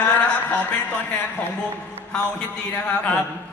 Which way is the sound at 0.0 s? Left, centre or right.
Centre.